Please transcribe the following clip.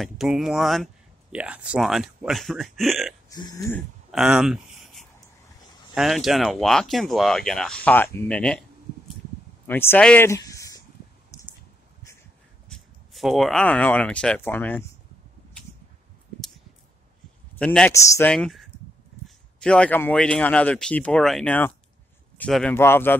Like boom lawn? Yeah, flawn, whatever. I haven't done a walking vlog in a hot minute. I'm excited for, I don't know what I'm excited for, man. The next thing. I feel like I'm waiting on other people right now because I've involved other